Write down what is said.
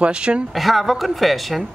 Question? I have a confession.